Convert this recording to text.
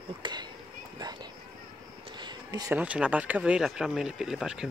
Ok, bene. Lì se no c'è una barca a vela, però a me le barche a